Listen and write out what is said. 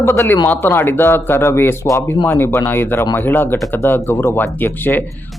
ಸಂದರ್ಭದಲ್ಲಿ ಮಾತನಾಡಿದ ಕರವೇ ಸ್ವಾಭಿಮಾನಿ ಬಣ ಇದರ ಮಹಿಳಾ ಘಟಕದ ಗೌರವಾಧ್ಯಕ್ಷೆ.